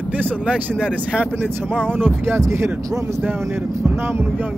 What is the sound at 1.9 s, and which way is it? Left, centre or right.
Speech, right.